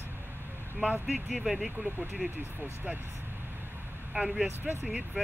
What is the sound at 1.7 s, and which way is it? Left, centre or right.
Speech, right.